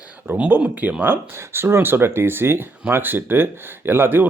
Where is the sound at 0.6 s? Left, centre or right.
Right.